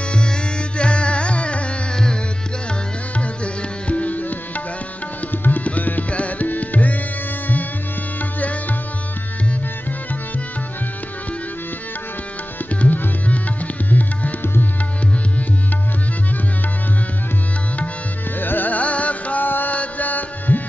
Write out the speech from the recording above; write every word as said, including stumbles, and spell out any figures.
कर लीजिए। ख्वाजा।